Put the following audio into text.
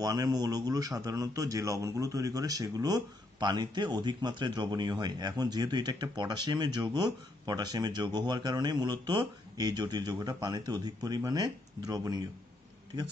ওয়ানের মৌলগুলো সাধারণত যে লবণগুলো তৈরি করে সেগুলো পানিতে অধিক মাত্রায় দ্রবণীয় হয়। এখন যেহেতু এটা একটা পটাশিয়ামের যৌগ, পটাশিয়ামের যৌগ হওয়ার কারণে মূলত এই জটিল যৌগটা পানিতে অধিক পরিমাণে দ্রবণীয়, ঠিক আছে।